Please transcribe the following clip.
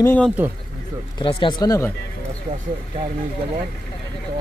2014. Kraskasi qanaqa? Kraskasi karnizda bor.